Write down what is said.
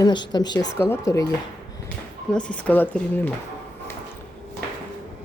Що там ще ескалатори є. У нас ескалаторів нема.